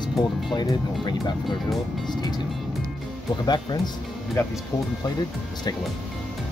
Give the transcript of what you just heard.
Pulled and plated, and we'll bring you back for their bill. Stay tuned. Welcome back, friends. We got these pulled and plated. Let's take a look.